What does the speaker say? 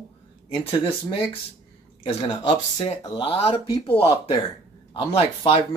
into this mix is going to upset a lot of people out there. I'm like 5